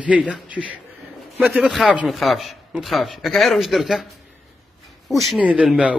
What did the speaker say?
هي شوش، ما تخافش ما تخافش ما تخافش، راك عارف واش درت؟ وشنو هذا الماء؟